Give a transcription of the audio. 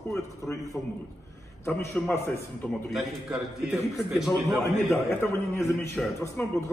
Которые их волнуют. Там еще масса симптомов других. Тахикардия, но они, да, этого они не замечают. В основном вот.